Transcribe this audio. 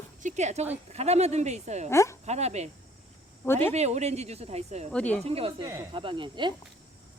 식혜 저거 갈아만든 배 있어요. 에? 가라배. 어디? 갈배 오렌지 주스 다 있어요. 어디에? 제가 챙겨왔어요. 그 가방에. 예?